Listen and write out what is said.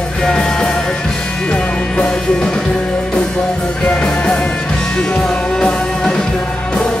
Trás, não vejo medo para trás, não há mais nada.